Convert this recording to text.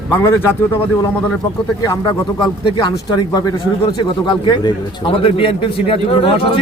বাংলাদেশ জাতীয়তাবাদী ওলামা দলের পক্ষ থেকে আমরা গতকাল থেকে আনুষ্ঠানিকভাবে এটা শুরু করেছি। গতকালকে আমাদের বিএনপির সিনিয়র যুগ্ম মহাসচিব।